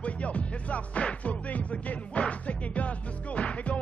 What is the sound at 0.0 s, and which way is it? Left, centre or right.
Music, left.